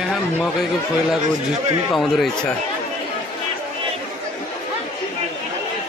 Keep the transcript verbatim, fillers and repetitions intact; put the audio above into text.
यहाँ मकैको खोइलाको जुस पनि पाउँदो रहेछ।